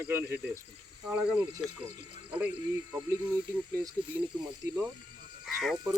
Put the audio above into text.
ఎక్కడ షెడ్ వేసుకుంటాం. అలాగా మీరు చేసుకోవచ్చు. అంటే ఈ పబ్లిక్ మీటింగ్ ప్లేస్కి దీనికి మధ్యలో సూపర్.